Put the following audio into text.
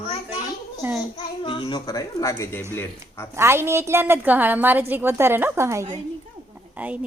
ઈ ન કરાય, લાગે જાય બ્લેડ હાથ. આઈની એટલા નથી કહાણા, મારે જરીક વધારે ન કહાઈ જાય આઈની.